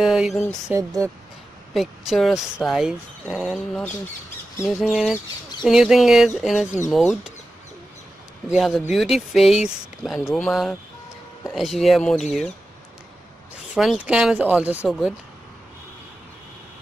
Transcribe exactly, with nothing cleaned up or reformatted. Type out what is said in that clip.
Uh, you can set the picture size and not a new thing in it. The new thing is in its mode. We have the beauty face, panorama, H D R mode here. The front cam is also so good.